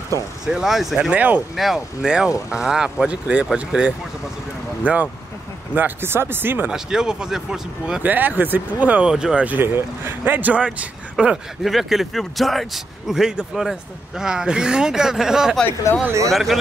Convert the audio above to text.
Sei lá, isso aqui é Neo? Neo. Neo? Ah, pode crer, pode crer. Força pra subir o negócio. Não. Não, acho que sobe sim, mano. Acho que eu vou fazer força empurrando. É, você empurra, ô George. É George. Já viu aquele filme? George, o rei da floresta. Ah, quem nunca viu, rapaz, que é uma lenda. Na hora que eu